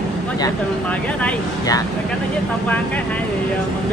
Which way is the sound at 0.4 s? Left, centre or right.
Centre.